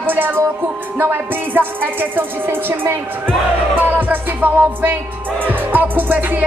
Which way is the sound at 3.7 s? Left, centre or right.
Right.